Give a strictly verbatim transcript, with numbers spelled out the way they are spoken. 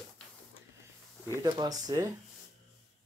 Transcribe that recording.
ඊට පස්සේ.